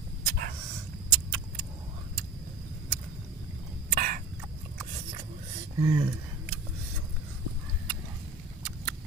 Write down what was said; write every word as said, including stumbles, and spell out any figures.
Hmm.